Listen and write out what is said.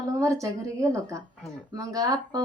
वरच्या घरी गेलो का मग आप्पा.